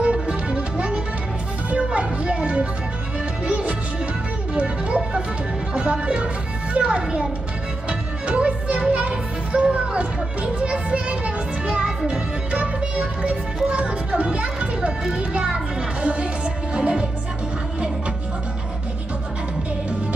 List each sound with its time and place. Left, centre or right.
0.0 s music: right
8.3 s music: right
9.5 s children playing: right
12.1 s music: right